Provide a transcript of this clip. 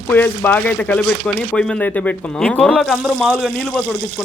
ఉప్పు వేసి బాగా అయితే కలిపెట్టుకొని పొయ్యి మీద అయితే పెట్టుకున్నాం. ఈ కూరలోకి అందరూ మామూలుగా నీళ్లు పోసి ఉడికించుకుంటారు.